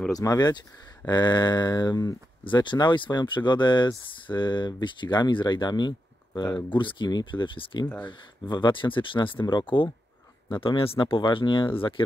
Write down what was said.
Rozmawiać. Zaczynałeś swoją przygodę z wyścigami, z rajdami górskimi przede wszystkim w 2013 roku. Natomiast na poważnie